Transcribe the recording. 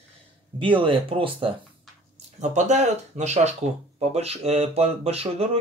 Белые просто нападают на шашку по большой дороге.